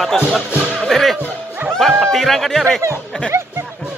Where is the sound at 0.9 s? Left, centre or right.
Centre.